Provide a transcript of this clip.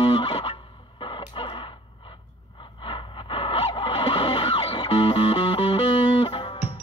(no speech)